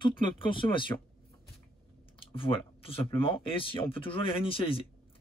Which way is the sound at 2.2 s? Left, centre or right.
Centre.